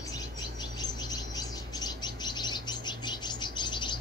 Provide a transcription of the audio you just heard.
(no speech)